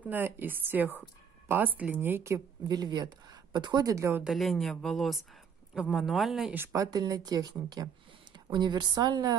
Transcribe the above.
Из всех паст линейки Velvet. Подходит для удаления волос в мануальной и шпательной технике. Универсальная.